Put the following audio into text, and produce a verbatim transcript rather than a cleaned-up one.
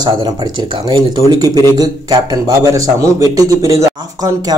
சாதனை படைச்சிருக்காங்க. இந்த தோல்விக்கு பிறகு கேப்டன் பாபர் அசாமும் வெற்றிக்கு பிறகு ஆப்கான்.